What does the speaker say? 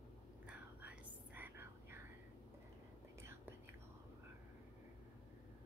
Now I settle and the company over.